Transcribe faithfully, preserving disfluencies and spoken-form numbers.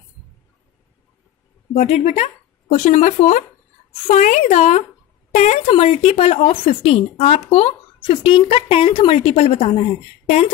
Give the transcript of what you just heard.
Got it बेटा? Question number four, find the tenth multiple of fifteen. आपको fifteen का tenth multiple बताना है। टेंथ।